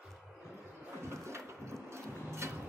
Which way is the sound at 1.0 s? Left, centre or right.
Right.